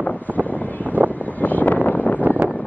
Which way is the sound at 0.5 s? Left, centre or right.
Left.